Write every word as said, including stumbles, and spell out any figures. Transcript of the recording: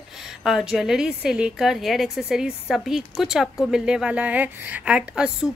Jewellery से लेकर hair accessories सभी कुछ आपको मिलने वाला है एट अ।